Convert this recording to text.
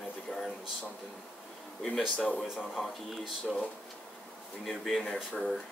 At the Garden was something we missed out with on Hockey East, so we knew being there for